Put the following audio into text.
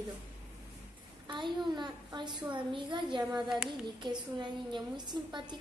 Hay su amiga llamada Lily, que es una niña muy simpática.